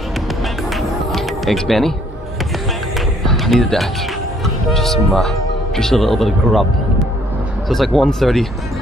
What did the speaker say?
Eggs Benny. I needed that. Just a little bit of grub. So it's like 1:30.